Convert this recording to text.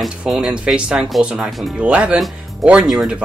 Phone and FaceTime calls on iPhone 11 or newer devices.